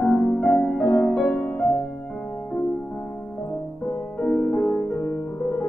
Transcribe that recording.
(no speech)